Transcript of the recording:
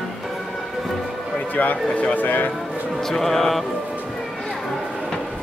こんにちは。いらっしゃいませ。こんにちは。